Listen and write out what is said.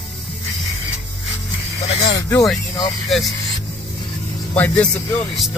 But I gotta do it, you know, because my disability's still.